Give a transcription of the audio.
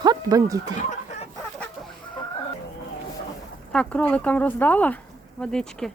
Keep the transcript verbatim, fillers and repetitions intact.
От бандити. Так, кроликам роздала водички.